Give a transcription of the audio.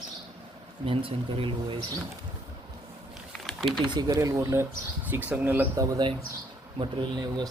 Mention કરેલું હોય છે. પીટીસી કરેલું એટલે શિક્ષકને લગતા બધા મટીરિયલને.